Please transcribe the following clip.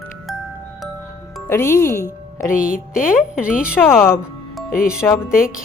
রি, রিতে ঋষভ, ঋষভ দেখে।